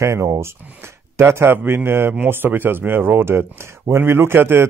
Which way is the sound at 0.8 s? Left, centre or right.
Right.